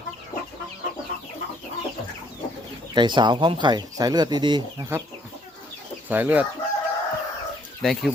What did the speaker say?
ไก่สาวพร้อมไข่สายเลือดดีๆนะครับ สายเลือด แดงคิว